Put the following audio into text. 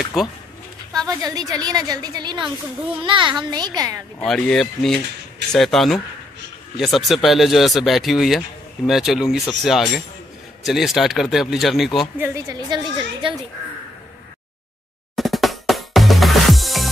को। पापा जल्दी चलिए ना, जल्दी चलिए ना, हमको घूमना है, हम नहीं गए अभी। और ये अपनी शैतानू, ये सबसे पहले जो है बैठी हुई है कि मैं चलूँगी सबसे आगे। चलिए स्टार्ट करते हैं अपनी जर्नी को। जल्दी चलिए, जल्दी जल्दी जल्दी।